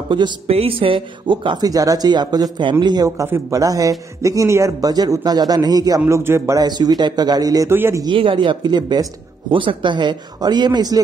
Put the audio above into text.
आपको जो स्पेस है वो काफ़ी ज़्यादा चाहिए, आपका जो फैमिली है वो काफ़ी बड़ा है, लेकिन यार बजट उतना ज़्यादा नहीं कि हम लोग जो है बड़ा एसयूवी टाइप का गाड़ी ले, तो यार ये गाड़ी आपके लिए बेस्ट हो सकता है। और ये मैं इसलिए